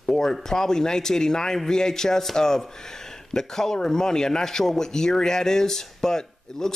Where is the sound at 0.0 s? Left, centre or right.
Centre.